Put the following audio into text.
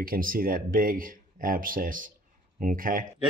You can see that big abscess, okay?